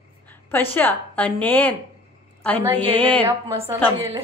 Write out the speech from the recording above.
Paşa, annem. Sana gelir, yapma, sana Tamam. gelir.